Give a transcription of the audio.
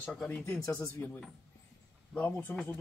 Așa care e intenția să fie noi. Da, mulțumesc.